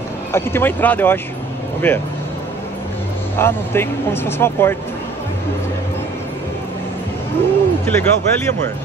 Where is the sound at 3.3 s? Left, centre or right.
Centre.